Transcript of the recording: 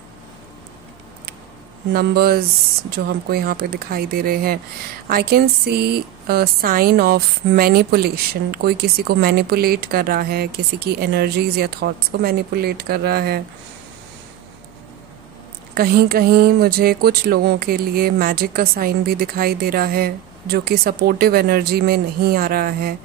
Numbers जो हमको यहाँ पे दिखाई दे रहे हैं। I can see sign of manipulation. कोई किसी को मैनिपुलेट कर रहा है, किसी की एनर्जीज या थॉट्स को मैनिपुलेट कर रहा है। कहीं कहीं मुझे कुछ लोगों के लिए मैजिक का साइन भी दिखाई दे रहा है जो कि सपोर्टिव एनर्जी में नहीं आ रहा है।